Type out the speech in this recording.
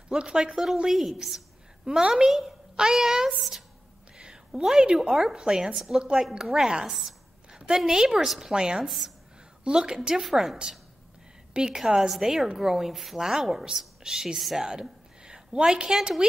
looked like little leaves. "Mommy," I asked, "why do our plants look like grass? The neighbors' plants look different." "Because they are growing flowers," she said. "Why can't we